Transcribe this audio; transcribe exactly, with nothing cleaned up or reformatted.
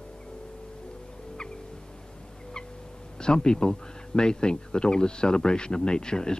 Some people may think that all this celebration of nature is